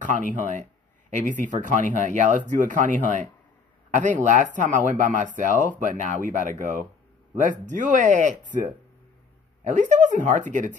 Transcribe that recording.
Connie Hunt. ABC for Connie Hunt. Yeah, let's do a Connie Hunt. I think last time I went by myself, but nah, we about to go. Let's do it! At least it wasn't hard to get a